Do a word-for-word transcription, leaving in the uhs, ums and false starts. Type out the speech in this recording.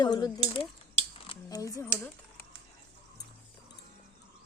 হলুদ দিয়ে দে। এই যে হলুদ।